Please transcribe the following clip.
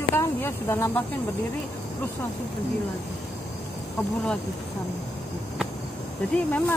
Kan dia sudah nampakin berdiri, terus langsung pergi lagi, kabur lagi ke sana. Jadi memang.